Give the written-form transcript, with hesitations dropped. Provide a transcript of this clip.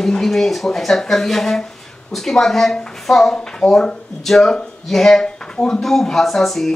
हिंदी में इसको एक्सेप्ट कर लिया है। उसके बाद है फ और ज, यह उर्दू भाषा से।